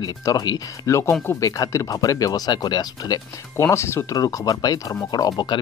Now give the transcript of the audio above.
ଲିପ୍ତ ରହି ଲୋକଙ୍କୁ ବେଖାତିର ଭାବରେ ବ୍ୟବସାୟ କରିଆସୁଥିଲେ। କୌଣସି ସୂତ୍ରରୁ ଖବର ପାଇ ଧର୍ମଗଡ଼ ଅବକାରୀ।